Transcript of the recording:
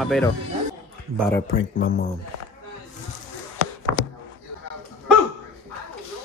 Beto. About to prank my mom.